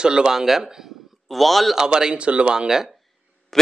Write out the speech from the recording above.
சொல்லுவாங்க, வால் அவரைன்னு சொல்லுவாங்க.